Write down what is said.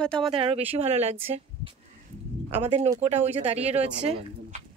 হয়তো আমাদের আরো বেশি ভালো লাগছে। আমাদের নৌকোটা ওই যে দাঁড়িয়ে রয়েছে।